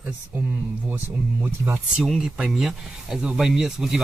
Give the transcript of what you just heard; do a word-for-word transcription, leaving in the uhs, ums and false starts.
Es um, wo es um Motivation geht bei mir. Also bei mir ist Motivation.